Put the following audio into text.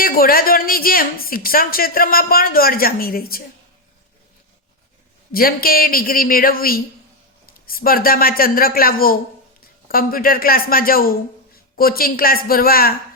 ઘોડાદોડની જેમ શિક્ષણ ક્ષેત્રમાં પણ દોડ જામી રહી છે. જેમ કે ડિગ્રી મેળવવી, સ્પર્ધામાં ચંદ્રક લાવવો, કમ્પ્યુટર ક્લાસમાં જવું, કોચિંગ ક્લાસ ભરવા.